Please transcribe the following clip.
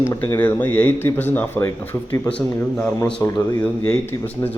மட்டும் கிடையாதுமா, 80% offer item. 50% நார்மலாக சொல்கிறது. இது வந்து 80%.